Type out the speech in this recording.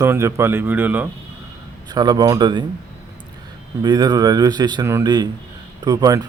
అని చెప్పాలి. ఈ వీడియోలో చాలా బాగుంటుంది. బీదరు రైల్వే స్టేషన్ నుండి 2.